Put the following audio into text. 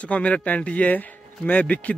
चुका हूँ, मेरा टेंट ये है। मैं विक्की।